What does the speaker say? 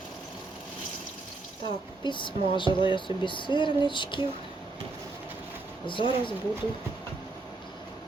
Так, підсмажила я собі сирничків. Зараз буду.